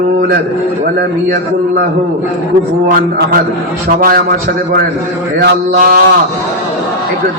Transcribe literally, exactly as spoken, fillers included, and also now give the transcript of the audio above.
ইউলাদ ওয়া লাম ইয়াকুল লাহু কুফুয়ান আহাদ। সবাই আমার সাথে পড়েন, হে আল্লাহ, একটু।